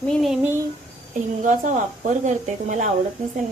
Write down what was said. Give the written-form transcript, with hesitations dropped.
मी नेहमी हिंगाचा वापर करते, तुम्हाला आवडत नसेल.